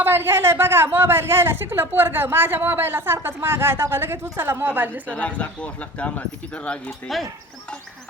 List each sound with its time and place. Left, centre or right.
0.0 s a woman's voice: right
5.0 s speech: centre